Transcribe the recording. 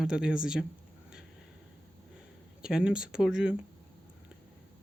Da yazacağım. Kendim sporcuyum.